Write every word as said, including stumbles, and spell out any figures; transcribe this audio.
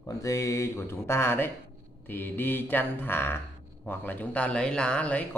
Con dê của chúng ta đấy thì đi chăn thả hoặc là chúng ta lấy lá lấy cỏ.